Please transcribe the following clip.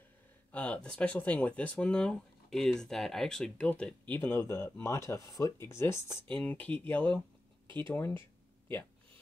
The special thing with this one, though, is that I actually built it, even though the Mata foot exists in Keet Yellow, Keet Orange, yeah.